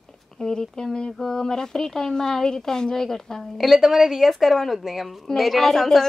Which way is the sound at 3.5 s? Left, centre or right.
Centre.